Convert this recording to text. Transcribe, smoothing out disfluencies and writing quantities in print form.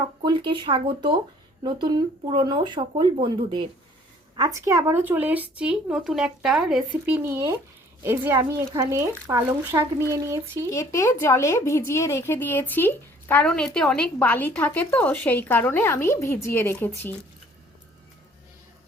সকলকে স্বাগত, নতুন পুরনো সকল বন্ধুদের। আজকে আবারও চলে এসেছি নতুন একটা রেসিপি নিয়ে। এই যে আমি এখানে পালং শাক নিয়ে নিয়েছি, কেটে জলে ভিজিয়ে রেখে দিয়েছি, কারণ এতে অনেক বালি থাকে তো সেই কারণে আমি ভিজিয়ে রেখেছি।